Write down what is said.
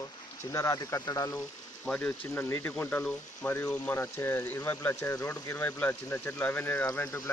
చిన్న రాతి కట్టడాలు మరియు చిన్న నీటి కుంటలు మరియు మన ఇరువైపులా రోడ్డుకు ఇరువైపులా చిన్న చెట్లు అవెన్యూ.